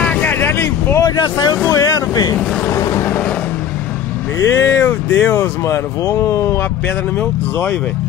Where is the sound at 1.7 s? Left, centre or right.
Left.